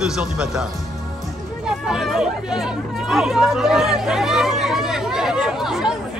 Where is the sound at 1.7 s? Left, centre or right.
Centre.